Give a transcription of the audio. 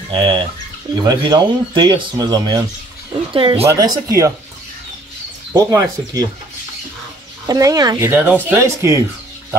É. E vai virar um terço, mais ou menos. Um terço. E vai dar isso aqui, ó. Pouco mais isso aqui. Também acho. E deve dar uns 3 queijos. Tá.